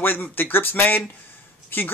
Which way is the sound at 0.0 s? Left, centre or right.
Left.